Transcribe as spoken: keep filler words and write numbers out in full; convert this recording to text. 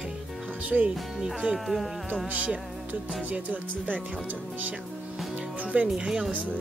好，所以你可以不用移动线，就直接这个自带调整一下，除非你黑曜石。